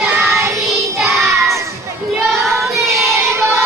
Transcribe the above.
Caritas.